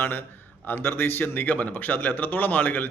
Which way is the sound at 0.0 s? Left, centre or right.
Left.